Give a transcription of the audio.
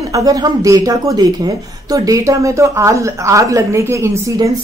अगर हम डेटा को देखें तो डेटा में तो आग लगने के इंसिडेंट्स।